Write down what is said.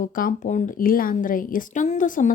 Compound ಇಲ್ಲ ಅಂದರೆ ಎಷ್ಟೊಂದು ಸಮಸ್ಯೆ.